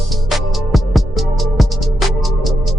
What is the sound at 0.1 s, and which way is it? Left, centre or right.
Music, centre.